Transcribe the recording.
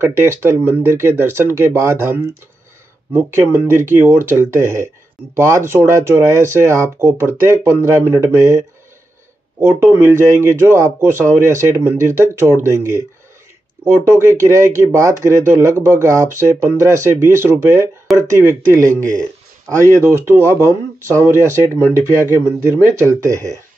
कटेस्थल मंदिर के दर्शन के बाद हम मुख्य मंदिर की ओर चलते हैं। पादसोड़ा चौराहे से आपको प्रत्येक 15 मिनट में ऑटो मिल जाएंगे जो आपको सांवरिया सेठ मंदिर तक छोड़ देंगे। ऑटो के किराए की बात करें तो लगभग आपसे 15 से 20 रुपये प्रति व्यक्ति लेंगे। आइए दोस्तों, अब हम सांवरिया सेठ मंडफिया के मंदिर में चलते हैं।